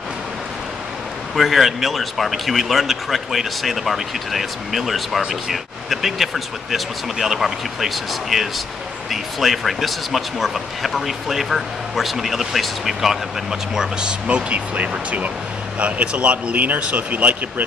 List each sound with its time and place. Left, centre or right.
1.3 s speech: centre; by 16.5 s right
16.5 s speech: right